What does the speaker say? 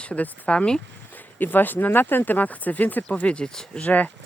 Świadectwami. I właśnie na ten temat chcę więcej powiedzieć, że